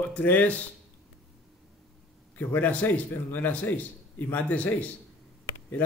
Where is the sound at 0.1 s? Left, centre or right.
Left.